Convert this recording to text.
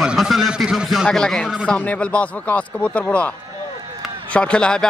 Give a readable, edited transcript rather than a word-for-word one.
Hasan lefty from Sialkot. अगला गेंद सामने बल्लेबाज वकास कबूतरपुरा, शॉट खेला है।